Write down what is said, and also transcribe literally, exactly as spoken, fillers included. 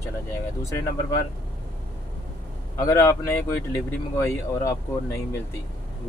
चला जाएगा। दूसरे नंबर पर अगर आपने कोई डिलीवरी मंगवाई और आपको नहीं मिलती।